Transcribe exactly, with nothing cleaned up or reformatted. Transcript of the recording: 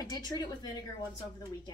I did treat it with vinegar once over the weekend.